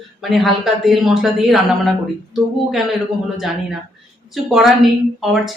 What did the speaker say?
মানে হালকা তেল মশলা দিয়ে রান্নাবান্না করি, তবুও কেন এরকম হলো জানি না। কিছু করার নেই, হওয়ার।